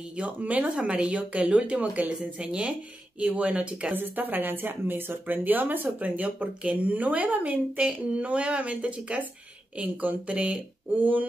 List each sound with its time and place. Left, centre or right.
0.2 s speech: right
0.7 s speech: centre
3.9 s speech: right